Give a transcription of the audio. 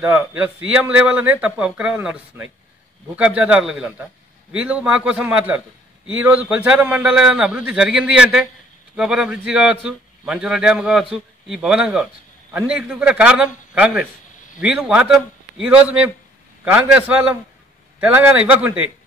వీళ్ళ సీఎం లెవెల్నే తప్పు అక్రమాలు నడుస్తున్నాయి. భూ కబ్జాదారులు వీళ్ళంతా, వీళ్ళు మా కోసం మాట్లాడుతారు. ఈరోజు కొల్చారం మండలాన్ని అభివృద్ధి జరిగింది అంటే తుక్కాపురం బ్రిడ్జి కావచ్చు, మంజూరా డ్యామ్ కావచ్చు, ఈ భవనం కావచ్చు, అన్నిటికీ కూడా కారణం కాంగ్రెస్. వీళ్ళు మాత్రం ఈరోజు మేము కాంగ్రెస్ వాళ్ళం తెలంగాణ ఇవ్వకుంటే.